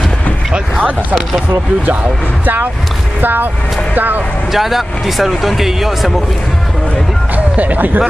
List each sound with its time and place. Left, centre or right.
2.4 s speech: right
4.5 s speech: centre
7.3 s speech: right